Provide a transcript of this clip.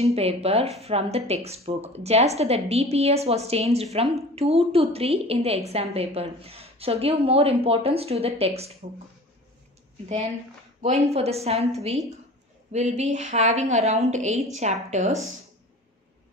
Paper from the textbook. Just the DPS was changed from 2 to 3 in the exam paper. So give more importance to the textbook. Then going for the 7th week, we'll be having around 8 chapters.